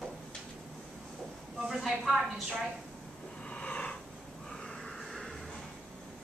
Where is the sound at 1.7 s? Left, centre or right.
Centre.